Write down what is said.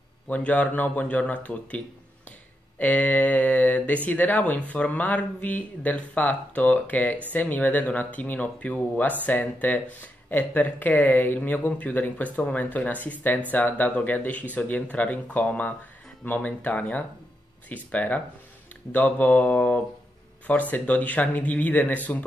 Buongiorno, buongiorno a tutti. Desideravo informarvi del fatto che se mi vedete un attimino più assente è perché il mio computer in questo momento è in assistenza, dato che ha deciso di entrare in coma momentanea, si spera, dopo forse 12 anni di vita e nessun